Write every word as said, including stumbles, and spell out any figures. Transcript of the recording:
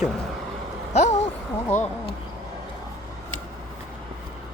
Ah.